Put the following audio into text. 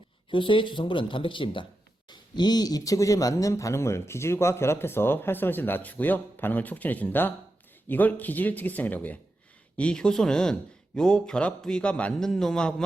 효소의 주성분은 단백질입니다. 이 입체구조에 맞는 반응물, 기질과 결합해서 활성을 낮추고요. 반응을 촉진해준다. 이걸 기질 특이성이라고 해요. 이 효소는 요 결합 부위가 맞는 놈하고만